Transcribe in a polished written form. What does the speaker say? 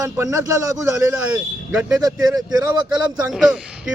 50ला लागू झालेलं आहे. घटनेचं 13वं कलम सांगतं की.